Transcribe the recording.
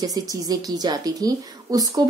जैसी चीजें की जाती थी, उसको।